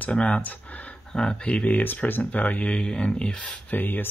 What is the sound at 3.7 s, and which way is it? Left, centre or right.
Speech, left.